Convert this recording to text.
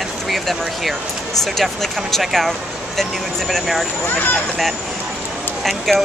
And three of them are here. So definitely come and check out the new exhibit, American Woman, at the Met, and go.